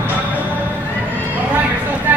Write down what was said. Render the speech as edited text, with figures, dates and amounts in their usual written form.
All right, you're so.